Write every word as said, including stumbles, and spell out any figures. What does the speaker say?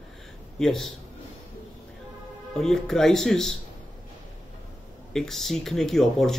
Yes, और ये crisis एक सीखने की अपॉर्चुनिटी।